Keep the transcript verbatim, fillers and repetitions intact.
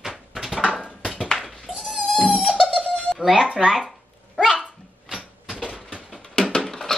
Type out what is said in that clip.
Left, right. Left.